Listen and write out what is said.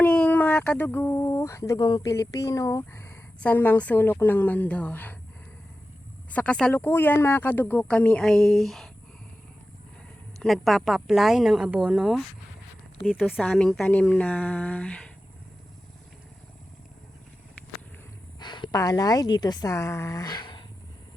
Morning mga kadugo, dugong Pilipino, san mang sulok ng mundo. Sa kasalukuyan mga kadugo, kami ay nagpapa-apply ng abono dito sa aming tanim na palay dito sa